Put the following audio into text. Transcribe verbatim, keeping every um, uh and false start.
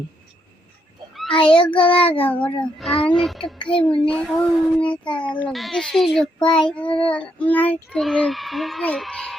আয়ো গলা গাবর আর একটু খাই মনে মনে তারা লাগে সুযোগ পাই মার খাই।